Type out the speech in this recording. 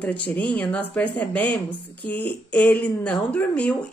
Tirinha, nós percebemos que ele não dormiu.